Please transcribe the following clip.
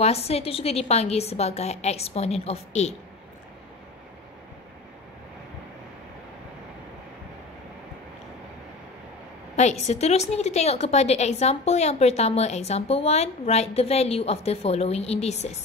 Kuasa itu juga dipanggil sebagai exponent of A. Baik, seterusnya kita tengok kepada example yang pertama. Example 1, write the value of the following indices.